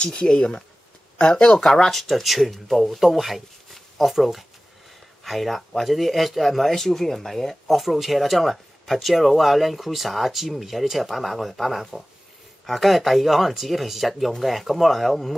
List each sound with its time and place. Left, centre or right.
0.0 s speech: left
1.1 s a sound: left
1.4 s speech: centre
1.9 s speech: centre
6.7 s speech: centre
7.6 s speech: centre